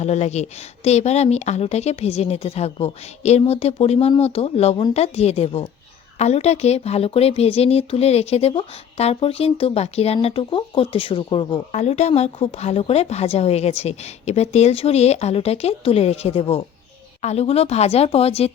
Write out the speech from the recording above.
ভালো লাগে। তো এবার আমি আলুটাকে ভেজে নিতে থাকবো। এর মধ্যে পরিমাণ মতো লবণটা দিয়ে দেব। আলুটাকে ভালো করে ভেজে নিয়ে তুলে রেখে দেব। তারপর কিন্তু বাকি রান্নাটুকু করতে শুরু করব। আলুটা আমার খুব ভালো করে ভাজা হয়ে গেছে। এবার তেল ঝরিয়ে আলুটাকে তুলে রেখে দেব। আলুগুলো ভাজার পর যে